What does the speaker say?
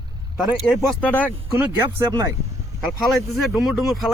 তাহলে এই বস্তাটা কোনো গ্যাপ স্যাপ নাই, খালি ফালাইতেছে ডুমুর ডুমুর ফালাই।